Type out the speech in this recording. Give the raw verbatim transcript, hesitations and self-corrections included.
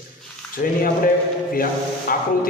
જો એની આપણે આકૃતિ.